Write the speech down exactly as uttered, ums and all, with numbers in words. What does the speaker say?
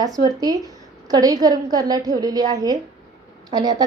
गॅसवरती कढई गरम करायला ठेवलेली आहे आणि आता.